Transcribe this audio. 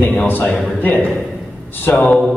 Else I ever did. So.